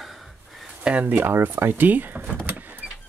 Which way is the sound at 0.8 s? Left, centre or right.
Right.